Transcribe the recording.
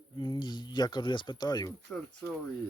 Ні, я кажу, я спитаю. Торцові.